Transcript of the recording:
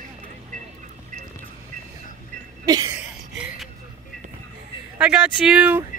I got you.